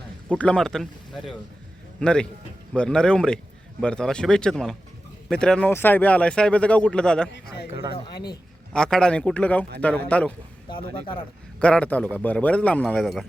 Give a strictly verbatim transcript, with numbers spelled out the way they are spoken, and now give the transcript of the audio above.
कुठला मारतन? नरे. बरं, नरे उमरे. बरं, चला, शुभेच्छा तुम्हाला. मित्रांनो, साहेब आलाय. साहेबाचं गाव कुठलं दादा? आणि आखाडाने. कुठलं गाव? तालुका तालुका तालुका कराड. कराड तालुका. बरं, बरंच लांब आलाय दादा.